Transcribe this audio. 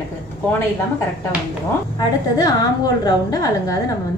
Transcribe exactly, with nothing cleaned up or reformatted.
கோணை இல்லாமல் கரெக்டாக வந்துடும். அடுத்தது ஆம்ஹோல் ரவுண்டு அலங்காத நம்ம வந்து.